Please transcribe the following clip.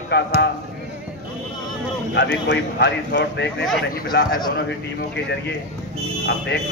हल्का सा अभी कोई भारी शॉट देखने को नहीं मिला है दोनों ही टीमों के जरिए। अब देख।